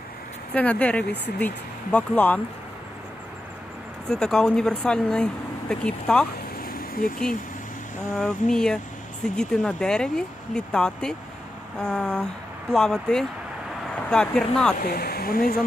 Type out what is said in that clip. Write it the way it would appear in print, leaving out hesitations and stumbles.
Це на дереві сидить баклан. Це така універсальний такий птах, який вміє сидіти на дереві, літати, плавати та пірнати. Вони.